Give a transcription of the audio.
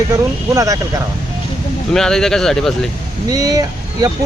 करून गुन्हा दाखल करावा. तुम्ही आता इथे कशासाठी बसले? मी या.